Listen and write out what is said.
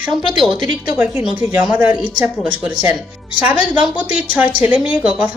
সম্প্রতি অতিরিক্ত কয়েকটি নথি জমা দেওয়ার ইচ্ছা প্রকাশ করেছেন। সাবেক দম্পতির 6 ছেলে মেয়েকে কথা।